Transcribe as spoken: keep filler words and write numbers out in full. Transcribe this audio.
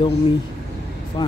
Yomi.